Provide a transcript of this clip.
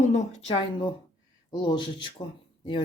Чайну ложечку. І